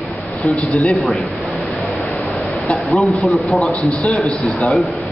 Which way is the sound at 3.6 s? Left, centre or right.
Left.